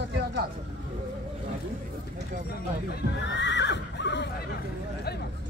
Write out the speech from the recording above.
Gata.